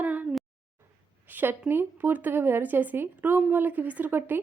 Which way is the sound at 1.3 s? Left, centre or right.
Right.